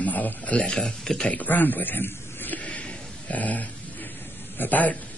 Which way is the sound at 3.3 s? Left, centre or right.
Left.